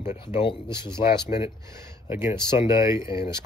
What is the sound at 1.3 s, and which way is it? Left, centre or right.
Speech, centre.